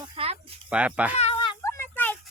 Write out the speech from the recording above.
ครับ ไป ไป เราอะก็มาใส่